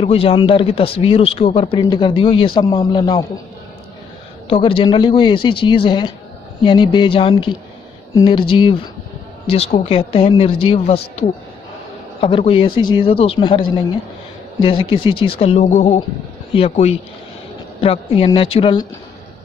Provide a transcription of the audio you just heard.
कोई जानदार की तस्वीर उसके ऊपर प्रिंट कर दी हो, ये सब मामला ना हो। तो अगर जनरली कोई ऐसी चीज़ है यानी बेजान की, निर्जीव जिसको कहते हैं निर्जीव वस्तु, अगर कोई ऐसी चीज़ है तो उसमें हर्ज नहीं है। जैसे किसी चीज़ का लोगो हो या कोई या नेचुरल।